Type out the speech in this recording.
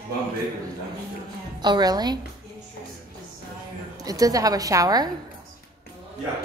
One bedroom downstairs. Oh, really? Does it have a shower? Yeah.